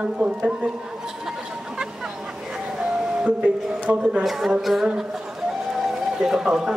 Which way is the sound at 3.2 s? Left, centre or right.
Right.